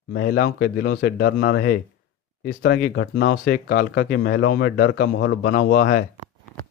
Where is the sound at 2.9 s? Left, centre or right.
Left.